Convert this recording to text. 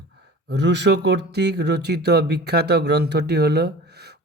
Russo কর্তৃক রচিত বিখ্যাত গ্রন্থটি হল।